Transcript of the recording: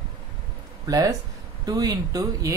Plus 2 into A.